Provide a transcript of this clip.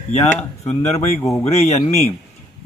या सुंदरबाई घोगरे यांनी.